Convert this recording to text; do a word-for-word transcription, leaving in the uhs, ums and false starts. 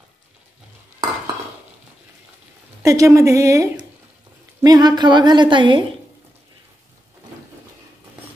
त्याच्यामध्ये मी हा खवा घालत आहे.